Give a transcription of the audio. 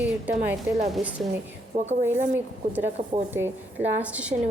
తీర్థం అయితే లభిస్తుంది. ఒకవేళ మీకు కుదరకపోతే లాస్ట్ శనివారం.